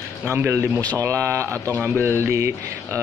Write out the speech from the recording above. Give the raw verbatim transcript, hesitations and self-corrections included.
Ngambil di musola atau ngambil di